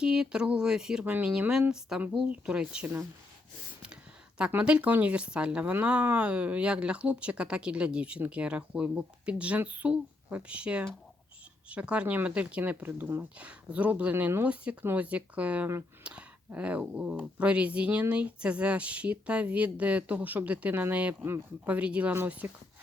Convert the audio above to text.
Торгова фірма Мінімен, Стамбул, Туреччина. Так, моделька універсальна. Вона як для хлопчика, так і для дівчинки, я рахую. Бо під джинсу вообще шикарні модельки не придумать. Зроблений носик, носик прорезинений. Це защита від того, щоб дитина не повредила носик.